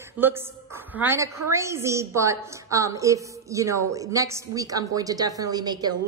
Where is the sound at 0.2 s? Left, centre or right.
Centre.